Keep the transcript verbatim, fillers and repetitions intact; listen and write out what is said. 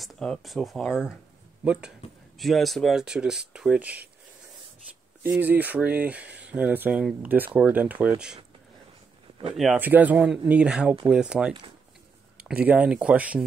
Up so far. But if you guys subscribe to this Twitch, it's easy, free, anything, Discord and Twitch. But yeah, if you guys want need help with, like, if you got any questions.